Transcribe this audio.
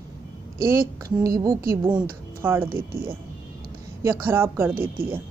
एक नींबू की बूंद फाड़ देती है या ख़राब कर देती है।